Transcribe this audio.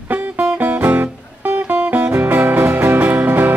(no speech)